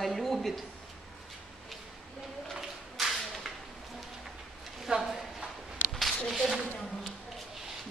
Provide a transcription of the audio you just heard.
Любит. Так.